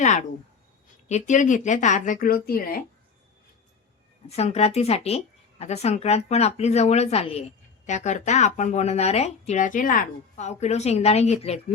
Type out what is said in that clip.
लाडू. हे तीळ घेतलेत, अर्धा किलो तीळ आहे संक्रांतीसाठी. आता संक्रांत पण आपली जवळच आली आहे, त्याकरता आपण बनवणार आहे तिळाचे लाडू. पाव किलो शेंगदाणे घेतलेत.